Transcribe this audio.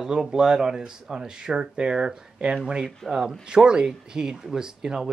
A little blood on his shirt there, and when he shortly he was,